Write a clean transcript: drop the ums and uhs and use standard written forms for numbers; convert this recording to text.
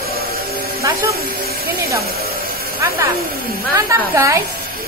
Mbak Sum, gini dong. Mantap. Mantap, guys.